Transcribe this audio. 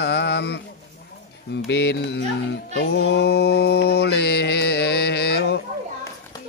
Mbinh duqv liuz.